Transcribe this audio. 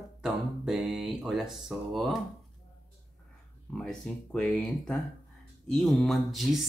Também, olha só. Mais 50. E uma de